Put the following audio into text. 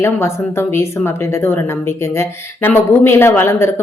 வசந்தம் வீசும் அப்படின்றது ஒரு நம்பிக்கைங்க. நம்ம பூமியில வளர்ந்திருக்கும்.